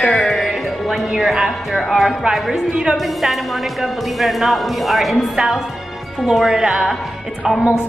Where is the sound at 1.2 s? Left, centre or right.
Centre.